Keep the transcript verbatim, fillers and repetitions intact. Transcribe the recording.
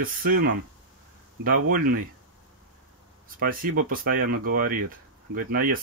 С сыном, довольный. Спасибо постоянно говорит. Говорит, наест.